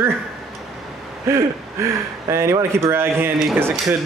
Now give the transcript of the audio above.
And you want to keep a rag handy because it could